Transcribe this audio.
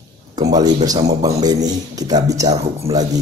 Kembali bersama Bang Benny, kita bicara hukum lagi.